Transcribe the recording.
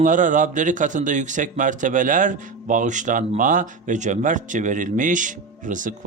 Onlara Rableri katında yüksek mertebeler, bağışlanma ve cömertçe verilmiş rızık.